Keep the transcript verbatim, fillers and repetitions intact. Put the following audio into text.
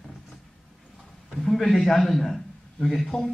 분별되지 않으면 이게 통.